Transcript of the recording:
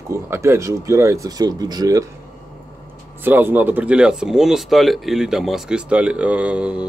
Опять же, упирается все в бюджет. Сразу надо определяться, моносталь или дамасская сталь.